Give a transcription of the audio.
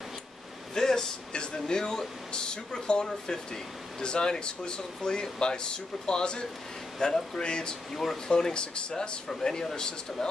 This is the new SuperCloner 50, designed exclusively by SuperCloset, that upgrades your cloning success from any other system out.